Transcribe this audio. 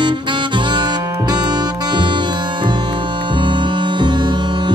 (no speech)